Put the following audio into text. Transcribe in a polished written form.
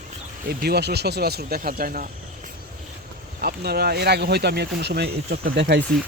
এই ভিউ আসলে সচরাচর দেখা যায় না। আপনারা এর আগে হয়তো আমি কোনো সময় এই চকটা দেখাইছি।